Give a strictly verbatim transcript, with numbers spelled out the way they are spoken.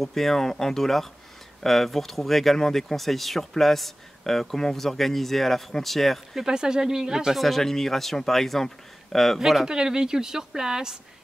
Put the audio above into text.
Européen en, en dollars. Euh, vous retrouverez également des conseils sur place, euh, comment vous organiser à la frontière. Le passage à l'immigration. Le passage à l'immigration par exemple. Euh, voilà. Récupérer le véhicule sur place.